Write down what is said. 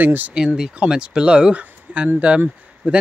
Things in the comments below, and with